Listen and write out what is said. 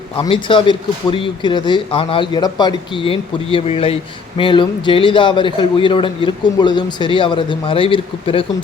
அமித்ஷாவிற்கு புரிகிறது, ஆனால் எடப்பாடிக்கு ஏன் புரியவில்லை? மேலும் ஜெயலலிதா அவர்கள் உயிருடன் இருக்கும் பொழுதும் சரி, அவரது மறைவிற்கு பிறகும்.